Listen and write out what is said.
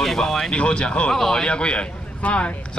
你好食好，五个，你要几个？三个。